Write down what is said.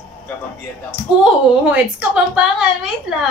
Kabambieta. Oh, it's Kapampangan. Wait lang.